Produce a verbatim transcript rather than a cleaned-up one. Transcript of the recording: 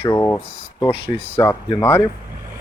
сто шістдесят динарів.